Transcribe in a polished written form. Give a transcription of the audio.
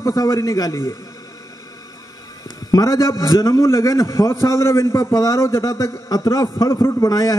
पसावरी नी घाली है। महाराज, आप जन्म लगन 100 साल रा वेन पधारो जटा तक अतरा फल फ्रूट बनाया।